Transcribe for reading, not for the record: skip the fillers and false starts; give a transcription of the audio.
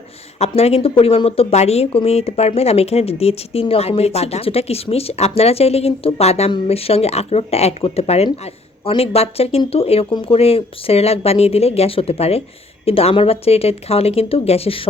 আপনারা কিন্তু পরিমাণ মতো বাড়িয়ে কমিয়ে নিতে পারবেন। আমি এখানে দিয়েছি 3 রকমের বাদাম, কিছুটা কিশমিশ। আপনারা চাইলে কিন্তু বাদামের সঙ্গে আখরোটটা অ্যাড করতে পারেন। আর অনেক বাচ্চার কিন্তু এরকম করে সেরেলাক বানিয়ে দিলে গ্যাস হতে পারে, কিন্তু আমার বাচ্চার এটা খাওয়ালে কিন্তু গ্যাসের।